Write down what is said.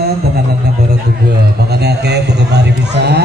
Tenanan bareng gue. Makanya kayak penggemar bisa.